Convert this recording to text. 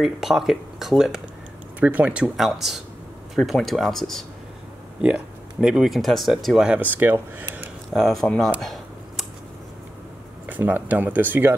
Pocket Clip, 3.2 ounce, 3.2 ounces. Yeah, maybe we can test that too. I have a scale. If I'm not done with this. You got